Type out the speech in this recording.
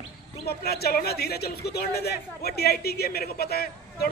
तुम अपना चलो ना, धीरे चलो, उसको दौड़ने दे। वो DIT की है, मेरे को पता है।